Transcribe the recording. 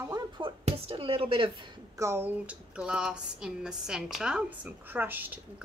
I want to put just a little bit of gold glass in the center, some crushed